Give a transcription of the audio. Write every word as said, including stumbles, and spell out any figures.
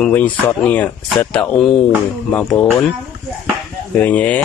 វិញសុតនេះសិតតាអ៊ូបងប្អូនឃើញទេ?